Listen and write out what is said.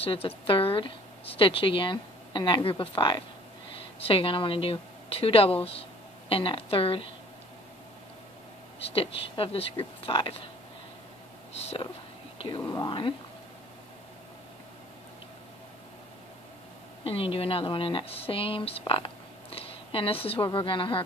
To the third stitch again in that group of 5. So you're going to want to do 2 doubles in that third stitch of this group of 5. So you do one, and you do another one in that same spot. And this is where we're going to